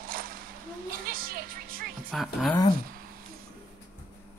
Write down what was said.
Apaan?